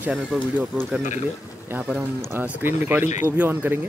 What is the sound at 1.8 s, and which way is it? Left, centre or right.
Speech, centre.